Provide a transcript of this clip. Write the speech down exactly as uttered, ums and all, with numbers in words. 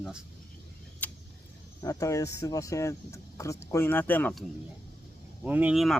No to jest właśnie krótko i na temat u mnie. U mnie nie ma.